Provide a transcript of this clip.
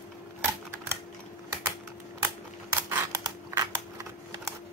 (no speech)